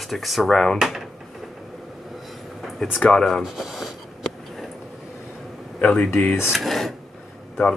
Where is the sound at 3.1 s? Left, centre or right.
Centre.